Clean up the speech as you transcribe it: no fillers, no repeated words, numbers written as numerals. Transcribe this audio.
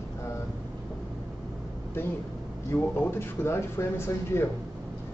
E a outra dificuldade foi a mensagem de erro.